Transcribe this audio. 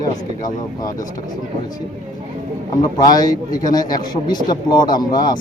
আজকে গাঁজা ডিস্ট্রাকশন করেছি। আমরা প্রায় এখানে 120টা প্লট আমরা।